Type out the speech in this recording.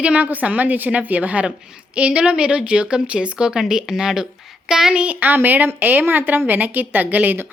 ఇది మాకు సంబంధించిన వ్యవహారం, ఇందులో మీరు జోక్యం చేసుకోకండి అన్నాడు. కానీ ఆ మేడం ఏమాత్రం వెనక్కి తగ్గలేదు.